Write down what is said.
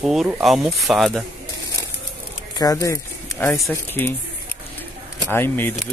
Puro almofada. Cadê? Ah, isso aqui. Ai, medo, viu?